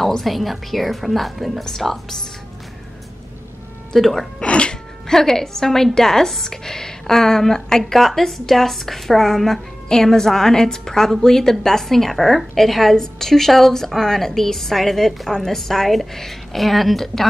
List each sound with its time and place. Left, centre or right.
0.0 s a woman's voice: centre
3.9 s a woman's voice: centre
4.4 s speech: left
5.0 s a woman's voice: centre